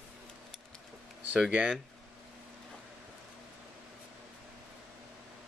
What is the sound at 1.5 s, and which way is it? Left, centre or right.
Speech, right.